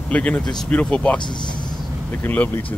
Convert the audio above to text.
Looking at these beautiful boxes, looking lovely today.